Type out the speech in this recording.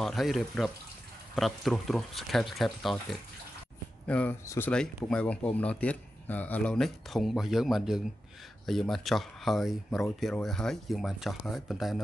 តហើយរៀបរាប់ប្រាប់ត្រួសត្រាសសង្ខេបសង្ខេបបន្តទៀត។ សួស្តីពុកម៉ែបងប្អូនម្ដងទៀត។ ឥឡូវនេះធុងរបស់យើងបានយើងបានចោះហើយ100%ហើយយើងបានចោះហើយប៉ុន្តែនៅ